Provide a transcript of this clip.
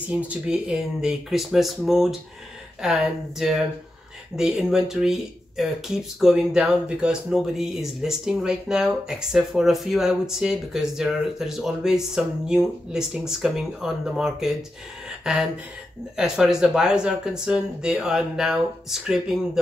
Seems to be in the Christmas mood, and the inventory keeps going down because nobody is listing right now, except for a few, I would say, because there is always some new listings coming on the market. And as far as the buyers are concerned, they are now scraping the